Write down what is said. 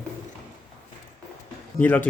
นี่เรา